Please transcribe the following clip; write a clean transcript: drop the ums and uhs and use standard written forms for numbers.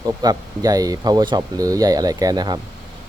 พบกับใหญ่ Power Shop หรือใหญ่อะไรแกนนะครับ